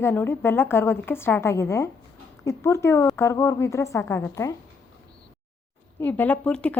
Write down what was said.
ಈಗ ನೋಡಿ, ಬೆಲ್ಲ ಕರಗೋದಕ್ಕೆ ಸ್ಟಾರ್ಟ್ ಆಗಿದೆ. ಇದು ಪೂರ್ತಿ ಕರಗೋವರೆಗೂ ಇದ್ದರೆ ಸಾಕಾಗುತ್ತೆ. ಈ ಬೆಲ್ಲ ಪೂರ್ತಿ.